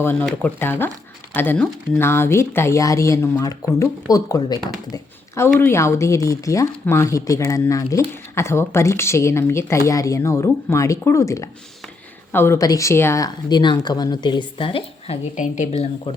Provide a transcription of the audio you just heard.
ಅವರು ಕೊಟ್ಟಾಗ ಅದನ್ನು ನಾವೇ ತಯಾರಿಯನ್ನು ಮಾಡಿಕೊಂಡು ಓದ್ಕೊಳ್ಬೇಕಾಗ್ತದೆ. ಅವರು ಯಾವುದೇ ರೀತಿಯ ಮಾಹಿತಿಗಳನ್ನಾಗಲಿ ಅಥವಾ ಪರೀಕ್ಷೆಗೆ ನಮಗೆ ತಯಾರಿಯನ್ನು ಅವರು ಮಾಡಿಕೊಡುವುದಿಲ್ಲ. ಅವರು ಪರೀಕ್ಷೆಯ ದಿನಾಂಕವನ್ನು ತಿಳಿಸ್ತಾರೆ, ಹಾಗೆ ಟೈಮ್ ಟೇಬಲನ್ನು ಕೊಡ್ತಾರೆ.